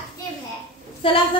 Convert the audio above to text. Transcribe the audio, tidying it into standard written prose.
اكتبها. ثلاثة.